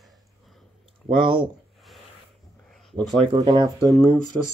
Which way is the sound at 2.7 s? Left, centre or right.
Centre.